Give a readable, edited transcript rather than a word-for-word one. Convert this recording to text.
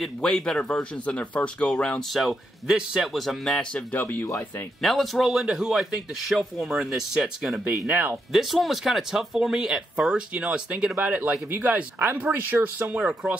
Did way better versions than their first go-around, so this set was a massive W, I think. Now let's roll into who I think the shelf warmer in this set's going to be. Now, this one was kind of tough for me at first. You know, I was thinking about it. Like, if you guys, I'm pretty sure somewhere across